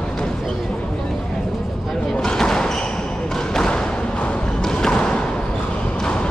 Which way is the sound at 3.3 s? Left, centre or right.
Centre.